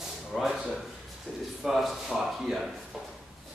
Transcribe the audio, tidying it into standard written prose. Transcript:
All right, so take this first part here.